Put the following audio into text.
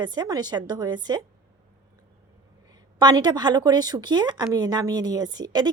হয়েছে, মানে সেদ্ধ হয়েছে। পানিটা ভালো করে শুকিয়ে আমি নামিয়ে নিয়েছি। এদিকে।